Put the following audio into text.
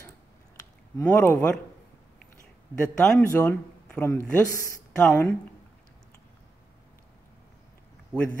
Moreover, the time zone from this town with